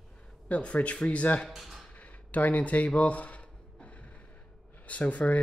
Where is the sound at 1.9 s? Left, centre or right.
Left.